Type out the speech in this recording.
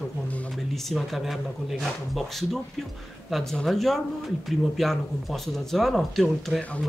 Con una bellissima taverna collegata a un box doppio, la zona giorno, il primo piano composto da zona notte, oltre a una